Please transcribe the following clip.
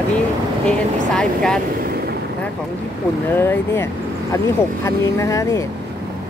อันนี้ AN Design เหมือนกัน นะของญี่ปุ่นเลยเนี่ย อันนี้ 6,000 เองนะฮะนี่